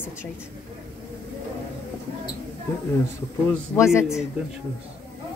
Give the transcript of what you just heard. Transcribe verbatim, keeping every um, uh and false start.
Citrate? Uh, supposedly Was it- dentures.